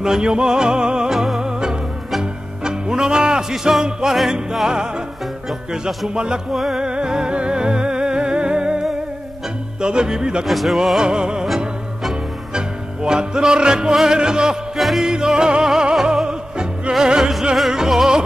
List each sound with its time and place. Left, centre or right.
0.0 s music: centre
5.5 s music: centre
6.1 s music: centre
6.5 s music: centre
6.8 s music: centre
10.4 s music: centre
11.0 s music: centre
11.4 s music: centre
12.5 s music: centre
14.8 s music: centre
15.0 s music: centre